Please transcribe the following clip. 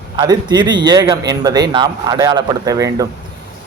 அது திரு ஏகம் என்பதை நாம் அடையாளப்படுத்த வேண்டும்.